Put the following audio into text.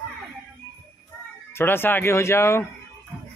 थोड़ा सा आगे हो जाओ।